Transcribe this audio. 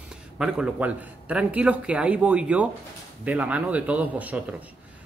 ¿Vale? Con lo cual, tranquilos que ahí voy yo de la mano de todos vosotros.